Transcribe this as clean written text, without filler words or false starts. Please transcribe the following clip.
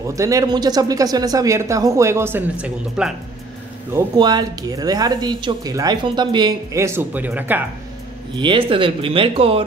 O tener muchas aplicaciones abiertas o juegos en el segundo plano. Lo cual quiere dejar dicho que el iPhone también es superior acá. Y este del primer core.